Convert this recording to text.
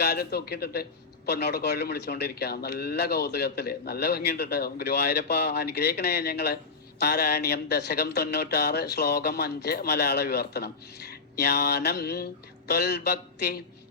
കാലം തൂക്കിയിട്ടിട്ട് പൊന്നോട് കോഴിലും വിളിച്ചുകൊണ്ടിരിക്കുക. നല്ല കൗതുകത്തില് നല്ല ഭംഗിയുണ്ട്. ഗുരുവായൂരപ്പ അനുഗ്രഹിക്കണേ ഞങ്ങളെ. നാരായണീയം ദശകം 96 ശ്ലോകം 5 മലയാള വിവർത്തനം. ജ്ഞാനം ത്വൽഭക്തി.